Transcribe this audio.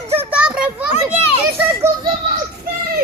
Dobre wody i tego załatwię!